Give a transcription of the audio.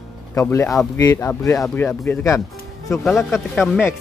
Kau boleh upgrade, upgrade, upgrade, upgrade tu kan. So kalau kau tekan max.